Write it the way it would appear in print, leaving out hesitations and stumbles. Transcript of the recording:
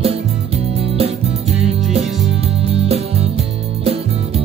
Two G's.